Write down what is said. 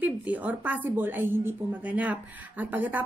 50 or possible ay hindi po maganap. At pagkatapos